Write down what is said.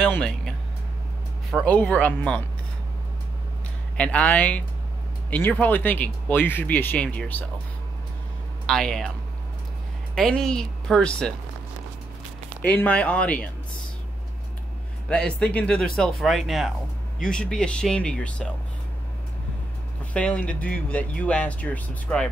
Filming for over a month, and you're probably thinking, well, you should be ashamed of yourself. I am. Any person in my audience that is thinking to themselves right now, you should be ashamed of yourself for failing to do that you asked your subscribers.